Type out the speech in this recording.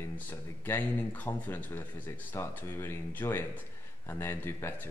So they gain in confidence with their physics, start to really enjoy it, and then do better.